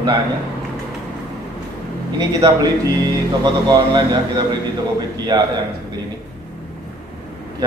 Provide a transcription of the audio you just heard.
Penggunaannya. Ini kita beli di toko-toko online ya, kita beli di Tokopedia yang seperti ini.